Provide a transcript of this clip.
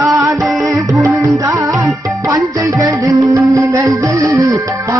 உமிழ்ந்தான் பஞ்சைகளின் நிலையை.